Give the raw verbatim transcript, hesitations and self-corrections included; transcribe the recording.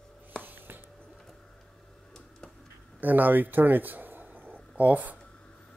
And now we turn it off.